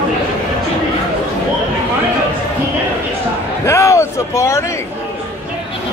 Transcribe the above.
Now it's a party.